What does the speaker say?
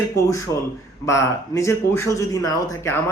কৌশল বা নিজের কৌশল যদি নাও থাকে, আমার।